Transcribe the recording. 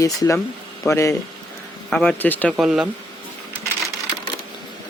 গেছিলাম, পরে আবার চেষ্টা করলাম।